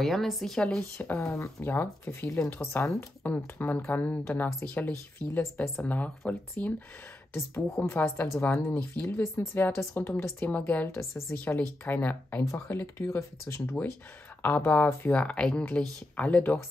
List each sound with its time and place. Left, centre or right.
0.0 s a woman's voice: centre
1.0 s speech: left
3.3 s speech: left
4.5 s speech: left
7.3 s a woman's voice: left
12.4 s speech: left